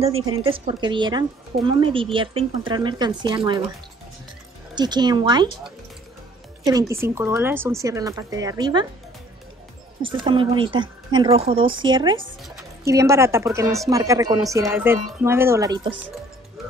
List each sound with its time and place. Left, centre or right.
0.3 s speech: centre
4.7 s speech: centre
6.6 s speech: centre
10.0 s speech: centre